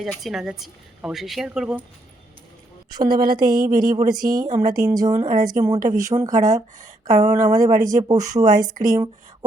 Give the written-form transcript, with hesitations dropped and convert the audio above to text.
যাচ্ছি না যাচ্ছি অবশ্যই শেয়ার করবো। সন্ধ্যাবেলাতেই বেরিয়ে পড়েছি আমরা তিনজন। আর আজকে মনটা ভীষণ খারাপ, কারণ আমাদের বাড়ির যে পরশু আইসক্রিম।